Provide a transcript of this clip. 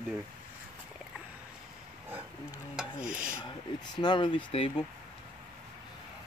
There. It's not really stable.